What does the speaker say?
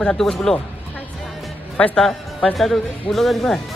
1 per 10. 5 star. 5 star. 5 star tu 10 ke 5?